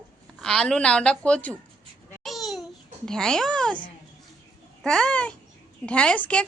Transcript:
আলু না, ওটা কচু। ঢ্যাঁড়স, তাই ঢ্যাঁড়স কে?